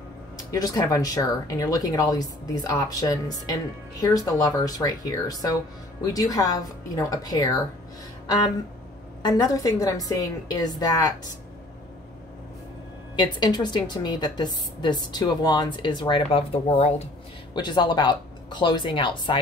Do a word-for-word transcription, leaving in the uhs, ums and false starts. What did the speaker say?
You're just kind of unsure, and you're looking at all these, these options. And here's the Lovers right here. So we do have, you know, a pair. Um, another thing that I'm seeing is that it's interesting to me that this, this Two of Wands is right above the World, which is all about closing out cycles.